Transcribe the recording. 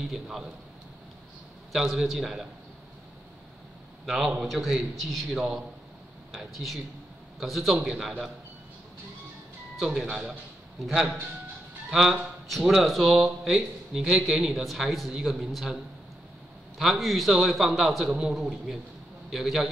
点好了，这样是不是进来了？然后我就可以继续喽，来继续。可是重点来了，重点来了，你看，它除了说，你可以给你的材质一个名称，它预设会放到这个目录里面，有一个叫。